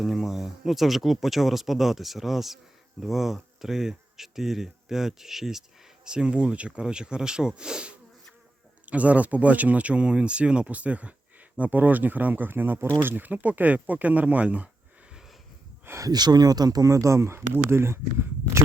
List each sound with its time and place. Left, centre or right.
0.0 s speech: centre; by 14.7 s right
16.0 s speech: right